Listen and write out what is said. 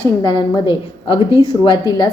शेंगदाण्यांमध्ये अगदी सुरुवातीला.